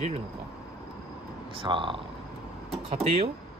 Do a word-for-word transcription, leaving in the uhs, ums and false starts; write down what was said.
れるのか。さあ。家庭用。